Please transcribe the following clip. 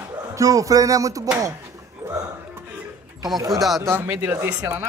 Que o freio não é muito bom. Toma cuidado, tá? O medo dele descer lá na